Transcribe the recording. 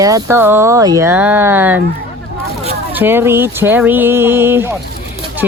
Ito, oh, yan. Cherry, cherry.